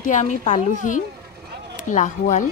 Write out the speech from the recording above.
এতিয়া আমি পালোহি লাহোৱাল।